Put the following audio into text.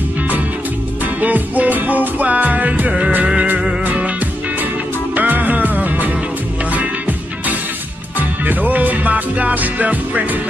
Whoa, whoa, whoa, why, girl? Uh-huh. And oh my gosh, the rain.